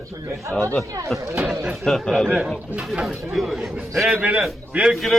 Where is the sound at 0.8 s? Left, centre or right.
Right.